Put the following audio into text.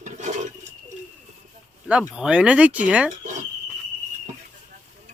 না ভয় না দেখছি। হ্যাঁ।